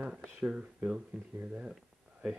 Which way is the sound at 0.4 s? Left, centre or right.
Right.